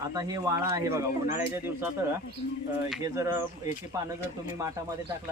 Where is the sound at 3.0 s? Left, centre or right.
Centre.